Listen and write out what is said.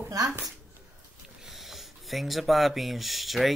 That. Things about being straight.